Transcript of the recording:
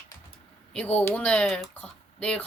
이거 오늘 내일.